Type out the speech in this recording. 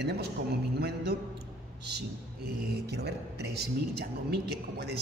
Tenemos como minuendo, sí, quiero ver, 3000, ya no mi que como.